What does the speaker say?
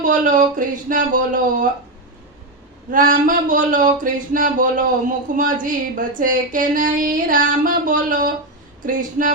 બોલો, કૃષ્ણ બોલો, રામ બોલો, કૃષ્ણ બોલો, મુખમાં જીભ છે કે નહીં? રામ બોલો, કૃષ્ણ.